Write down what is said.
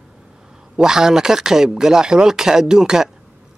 Waxaana ka qayb gala xulalka adduunka.